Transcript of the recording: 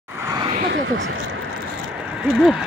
Вот я тут иду.